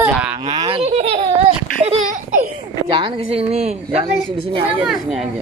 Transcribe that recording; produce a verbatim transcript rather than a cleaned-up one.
Jangan. Jangan ke sini. Jangan di sini, di sini aja, di sini aja.